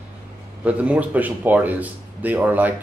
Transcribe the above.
But the more special part is they are like